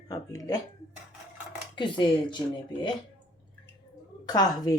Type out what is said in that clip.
Ha böyle. Güzelce bir kahve.